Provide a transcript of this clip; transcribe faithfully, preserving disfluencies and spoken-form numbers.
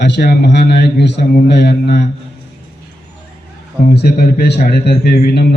अशा महानायक बिरसा मुंडा यांना संस्थेतर्फे, शाळेतर्फे विनम्र.